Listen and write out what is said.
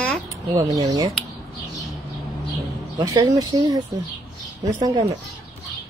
Uwa manya manya. Washa mashini hasna. Nasangama.